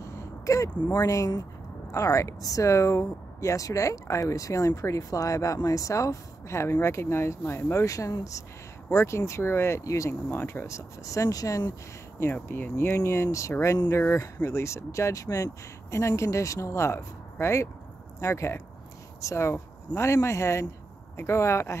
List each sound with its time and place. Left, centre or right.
0.0 s a sound: left
0.9 s speech: left
7.7 s speech: left
10.3 s speech: left
11.1 s speech: left
12.4 s speech: left
12.9 s speech: left